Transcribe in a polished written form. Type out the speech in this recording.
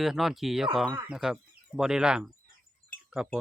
นอนขี้เจ้าของนะครับ บ่ได้ล้าง ครับผม